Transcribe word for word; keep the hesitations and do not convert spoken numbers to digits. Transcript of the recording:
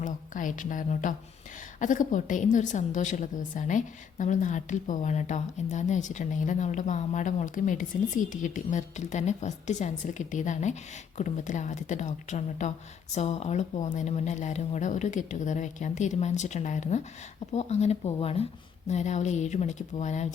ഒക്കെ ആയിട്ടുണ്ടായിരുന്നു കേട്ടോ. അതൊക്കെ പോട്ടെ, ഇന്നൊരു സന്തോഷമുള്ള ദിവസമാണേ. നമ്മൾ നാട്ടിൽ പോവാണ് കേട്ടോ. എന്താണെന്ന് വെച്ചിട്ടുണ്ടെങ്കിൽ നമ്മുടെ മാമാടെ മോൾക്ക് മെഡിസിൻ സീറ്റ് കിട്ടി. മെറിറ്റിൽ തന്നെ ഫസ്റ്റ് ചാൻസിൽ കിട്ടിയതാണ്. കുടുംബത്തിലെ ആദ്യത്തെ ഡോക്ടറാണ് കേട്ടോ. സോ അവൾ പോകുന്നതിന് മുന്നേ എല്ലാവരും കൂടെ ഒരു ഗെറ്റ് ടുഗദർ വെക്കാൻ തീരുമാനിച്ചിട്ടുണ്ടായിരുന്നു. അപ്പോൾ അങ്ങനെ പോവാണ്. രാവിലെ ഏഴ് മണിക്ക് പോകാനാണ്.